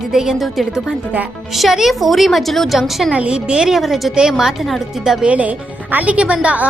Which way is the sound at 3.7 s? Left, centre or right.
Centre.